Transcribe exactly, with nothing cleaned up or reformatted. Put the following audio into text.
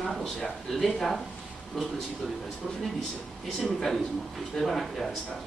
O sea, legal, los principios de París. Porque le dice, ese mecanismo que ustedes van a crear Estado.